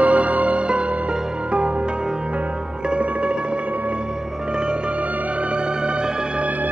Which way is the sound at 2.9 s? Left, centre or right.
Right.